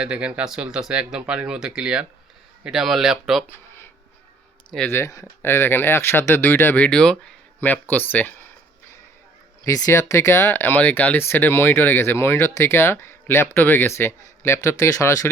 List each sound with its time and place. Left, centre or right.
0.0 s speech: centre
3.4 s a sound: left
4.7 s speech: centre
5.4 s speech: left
6.7 s speech: centre
7.6 s speech: left
9.6 s speech: left